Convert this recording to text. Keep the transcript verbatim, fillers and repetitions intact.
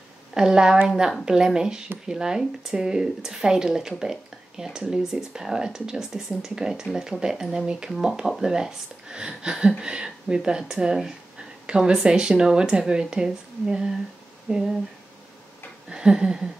Allowing that blemish, if you like, to, to fade a little bit, yeah, to lose its power, to just disintegrate a little bit, and then we can mop up the rest with that uh, conversation or whatever it is. Yeah, yeah.